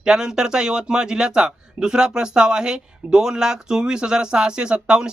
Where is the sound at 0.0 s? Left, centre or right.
Centre.